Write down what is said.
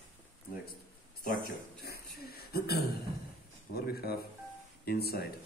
Next, structure. What we have inside?